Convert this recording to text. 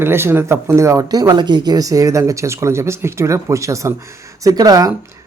Relation అనేది తప్పు ఉంది కాబట్టి వాళ్ళకి ఈకేవైసీ ఏ విధంగా చేసుకోవాలని చెప్పేసి next video post చేస్తాను. సో ఇక్కడ.